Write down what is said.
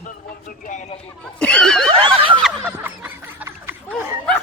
बोलतो की आयला.